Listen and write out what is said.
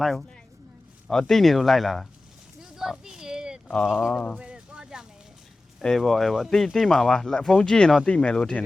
လိုက်ဘူး။အော်တိနေလို့လိုက်လာတာ။ လူတော့တိနေတယ်။ အော် ပဲသွားကြမယ်။ အေးပေါ့အေးပေါ့တိတိမှာပါဖုန်းကြည့်ရင်တော့တိမယ်လို့ထင်။